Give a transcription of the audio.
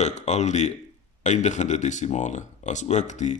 Al die eindigende desimale, as ook die